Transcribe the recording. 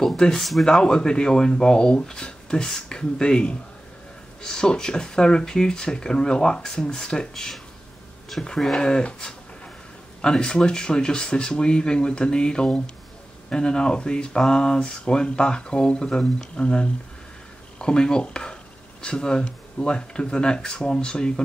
But this, without a video involved, this can be such a therapeutic and relaxing stitch to create. And it's literally just this weaving with the needle in and out of these bars, going back over them and then coming up to the left of the next one. So you're going